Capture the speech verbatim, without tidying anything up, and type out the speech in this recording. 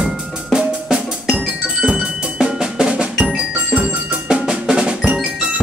(no speech)